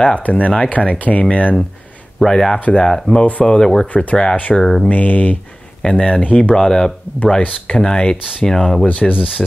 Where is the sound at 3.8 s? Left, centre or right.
Left.